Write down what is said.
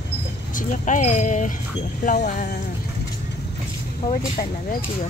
Chỉ nhớ cái lâu à. Có cái bạn nào đó chỉ.